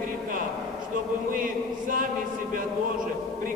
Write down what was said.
Греха, чтобы мы сами себя тоже.